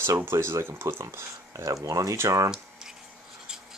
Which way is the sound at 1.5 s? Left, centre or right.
Right.